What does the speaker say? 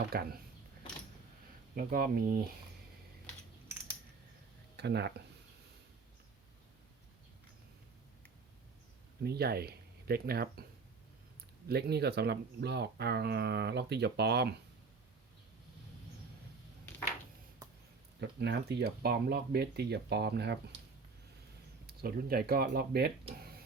กัน แล้วก็มี ขนาด นี้ใหญ่เล็กนะครับ เล็กนี่ก็สำหรับลอกตีเหยื่อปลอม หยดน้ำตีเหยื่อปลอม ลอกเบสตีเหยื่อปลอมนะครับ ส่วนรุ่นใหญ่ก็ลอกเบส